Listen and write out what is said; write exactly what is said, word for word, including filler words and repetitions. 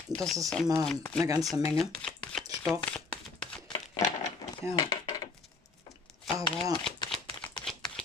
Das ist immer eine ganze Menge Stoff. Ja, aber